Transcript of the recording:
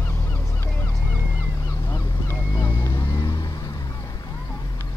It's pretty.